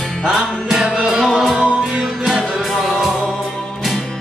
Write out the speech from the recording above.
I'm never home, you never call.